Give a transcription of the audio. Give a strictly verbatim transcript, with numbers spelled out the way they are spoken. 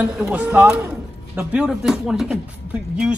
It will start. The build of this one, you can use.